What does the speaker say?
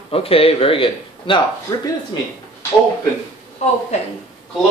Okay, very good. Now, repeat it to me. Open. Open.